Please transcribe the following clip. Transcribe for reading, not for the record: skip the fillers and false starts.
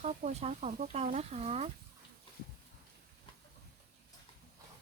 ครอบครัวช้างของพวกเรานะคะ